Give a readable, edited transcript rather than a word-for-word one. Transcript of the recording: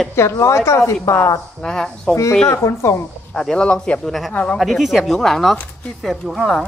790 บาท นะฮะส่งฟรี ฟรีค่าขนส่ง เดี๋ยวเราลองเสียบดูนะฮะ ลอง อันนี้ที่เสียบอยู่ข้างหลังเนาะ ที่เสียบอยู่ข้างหลัง